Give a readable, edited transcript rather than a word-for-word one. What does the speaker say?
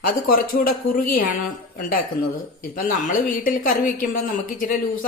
അത് കുറച്ചുകൂടെ കുറുകിയാണ് ഉണ്ടാക്കുന്നത്. ഇപ്പം നമ്മൾ വീട്ടിൽ കറി വയ്ക്കുമ്പോൾ നമുക്ക് ഇച്ചിരി ലൂസ്.